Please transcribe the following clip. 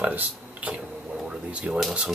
I just can't remember what order these go in. So